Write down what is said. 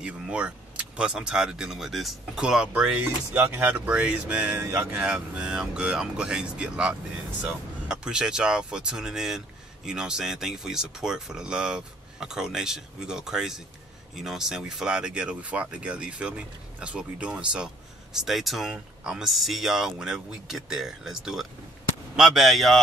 Even more. Plus, I'm tired of dealing with this. I'm cool off braids. Y'all can have the braids, man. Y'all can have it, man. I'm good. I'm gonna go ahead and just get locked in. So I appreciate y'all for tuning in. You know what I'm saying? Thank you for your support, for the love. My Crow Nation, we go crazy. You know what I'm saying? We fly together, we flock together. You feel me? That's what we doing. So stay tuned. I'm gonna see y'all whenever we get there. Let's do it. My bad, y'all.